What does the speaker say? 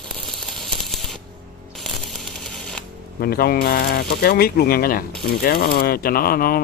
Mình không có kéo miết luôn nha cả nhà, mình kéo cho nó.